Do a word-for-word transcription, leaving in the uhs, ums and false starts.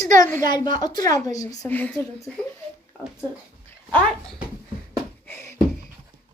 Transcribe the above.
Döndü galiba. Otur ablacığım sen, otur otur. Otur. Ay.